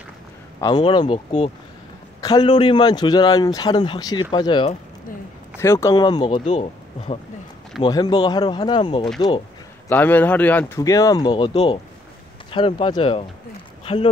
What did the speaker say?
아무거나 먹고 칼로리만 조절하면 살은 확실히 빠져요. 네. 새우깡만 먹어도 네. 뭐 햄버거 하루 하나만 먹어도 라면 하루에 한 두 개만 먹어도 살은 빠져요. 네. 칼로리.